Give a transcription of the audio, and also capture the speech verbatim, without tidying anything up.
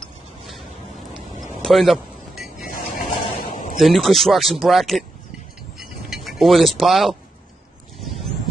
Putting the, the new construction bracket over this pile.